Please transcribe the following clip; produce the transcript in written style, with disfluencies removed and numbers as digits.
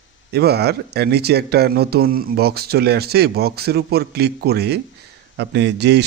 এবার নিচে একটা নতুন বক্স চলে আসছে। এই বক্সের উপর ক্লিক করে আপনি যেই